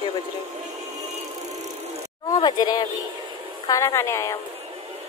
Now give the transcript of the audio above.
6 बज रहे हैं, 9 बज रहे हैं अभी। खाना खाने आए हम।